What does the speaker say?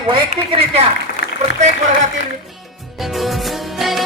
वैयक्तिकरित्या प्रत्येक वर्गातील.